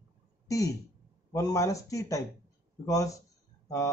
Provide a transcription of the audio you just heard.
t, 1 minus t type, because